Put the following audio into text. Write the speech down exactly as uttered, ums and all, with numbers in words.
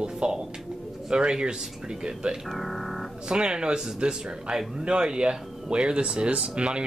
Will fall. But right here is pretty good, but something I noticed is this room. I have no idea where this is. I'm not even